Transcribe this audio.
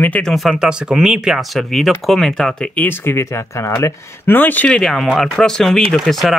Mettete un fantastico mi piace al video, commentate e iscrivetevi al canale. Noi ci vediamo al prossimo video che sarà